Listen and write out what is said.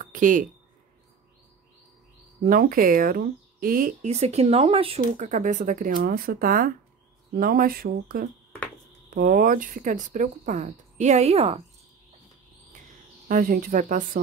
Porque não quero. E isso aqui não machuca a cabeça da criança, tá? Não machuca. Pode ficar despreocupado. E aí, ó, a gente vai passando.